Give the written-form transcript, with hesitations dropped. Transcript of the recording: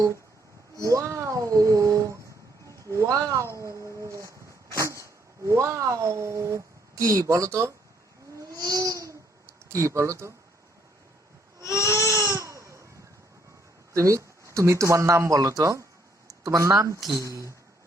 Wow wow wow. কি বলো তো? কি বলো তো? তুমি তুমি তোমার নাম বলো তো, তোমার নাম কি?